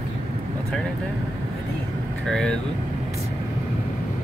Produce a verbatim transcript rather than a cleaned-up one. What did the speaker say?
I'll turn it down. I did. Crazy.